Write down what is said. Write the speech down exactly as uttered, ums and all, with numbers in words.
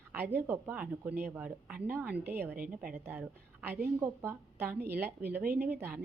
అదే గొప్ప అనుకునేవాడు. అన్నం అంటే ఎవరైనా పెడతారు, అదేం గొప్ప? తాను ఇలా విలువైనవి దానం.